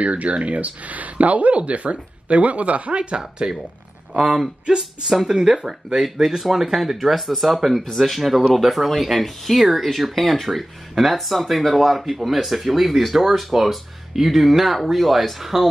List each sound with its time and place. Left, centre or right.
0.0 s speech: right
3.2 s speech: centre